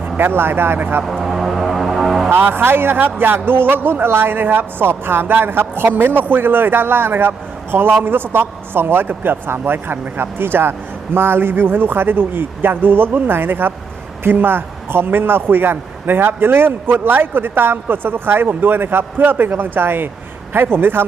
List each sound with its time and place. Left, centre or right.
0.0 s a man's voice: right
1.2 s music: centre
2.3 s a man's voice: right